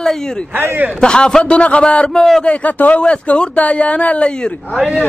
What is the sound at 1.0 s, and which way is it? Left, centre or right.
Speech, centre.